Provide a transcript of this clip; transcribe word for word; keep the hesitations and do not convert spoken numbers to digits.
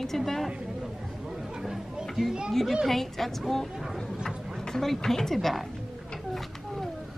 Painted that? Do you, you do paint at school? Somebody painted that.